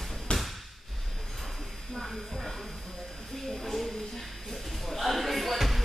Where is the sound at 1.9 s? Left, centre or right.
Centre.